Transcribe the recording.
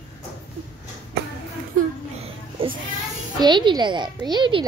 ସେଇଠି ଲଗା, ସେଇଠି।